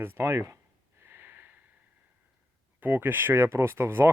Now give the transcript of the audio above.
Не знаю. Поки що я просто в